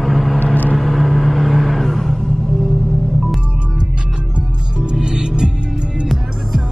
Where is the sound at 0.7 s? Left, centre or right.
Centre.